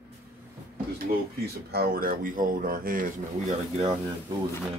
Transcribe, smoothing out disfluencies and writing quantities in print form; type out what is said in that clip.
This little piece of power that we hold in our hands, man, we got to get out here and do it, man.